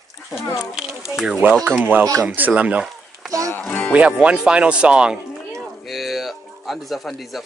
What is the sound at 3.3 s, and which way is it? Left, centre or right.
Music, right.